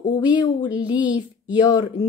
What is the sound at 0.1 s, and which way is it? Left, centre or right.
Speech, centre.